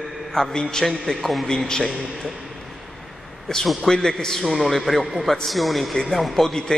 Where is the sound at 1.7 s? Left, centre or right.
Centre.